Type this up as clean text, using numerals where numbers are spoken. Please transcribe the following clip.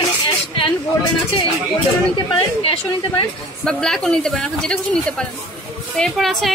Ash and golden আছে, এই গোল্ডেনও নিতে পারেন, অ্যাশও নিতে পারেন বা ব্ল্যাকও নিতে পারেন, আপনি যেটা খুশি নিতে পারেন। তো এরপর আছে।